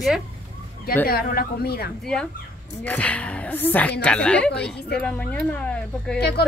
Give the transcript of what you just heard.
Bien. Ya te agarró la comida. Ya. Ya. Sácala. De la mañana, porque ¿Qué?